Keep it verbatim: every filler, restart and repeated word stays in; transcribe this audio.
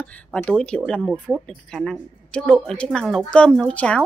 Và tối thiểu là một phút, khả năng chức độ chức năng nấu cơm, nấu cháo.